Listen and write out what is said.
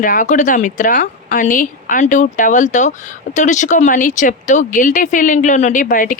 రాకూడదా మిత్ర అని అంటూ టవల్తో తుడుచుకోమని చెప్తూ గిల్టీ ఫీలింగ్లో నుండి బయటికి.